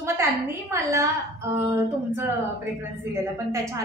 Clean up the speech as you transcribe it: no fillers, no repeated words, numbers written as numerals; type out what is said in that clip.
मग त्यांनी मला तुमचं प्रेफरन्स दिलेलं, पण त्याच्या.